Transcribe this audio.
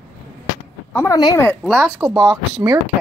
I'm gonna name it Lascobox Meerkat.